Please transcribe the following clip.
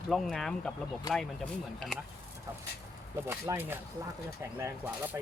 ร่องน้ำกับระบบไร่มันจะไม่เหมือนกันนะครับ ระบบไร่เนี่ยรากก็จะแข็งแรงกว่าแล้วไป